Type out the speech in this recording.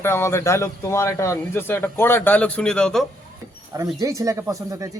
একটা আমাদের ডায়লগ, তোমার একটা নিজস্ব একটা কড়া ডায়লগ শুনিয়ে দাও তো। আর আমি যেই ছেলেকে পছন্দ করেছি।